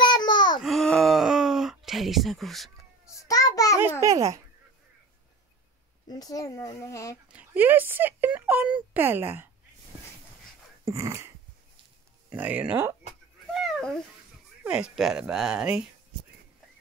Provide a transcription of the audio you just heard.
It, Mom. Oh, Teddy Snuggles. Stop it, Where's Bella? I'm sitting on her. You're sitting on Bella. No, you're not. No. Where's Bella, buddy?